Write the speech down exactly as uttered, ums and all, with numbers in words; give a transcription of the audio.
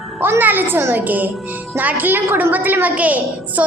ഒന്നാലോചിച്ച് നോക്കിയേ, നാട്ടിലും കുടുംബത്തിലുമൊക്കെ.